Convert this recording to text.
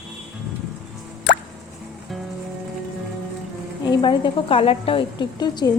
এইবারে দেখো কালারটাও একটু একটু চেঞ্জ।